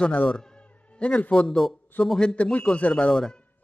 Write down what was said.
Sonador. En el fondo, somos gente muy conservadora.